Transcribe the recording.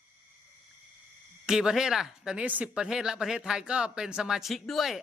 กี่ประเทศล่ะ ตอนนี้ 10 ประเทศและประเทศไทยก็เป็นสมาชิกด้วย